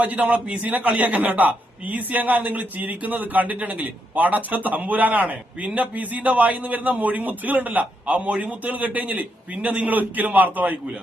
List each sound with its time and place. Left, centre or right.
0.0 s a man's voice: right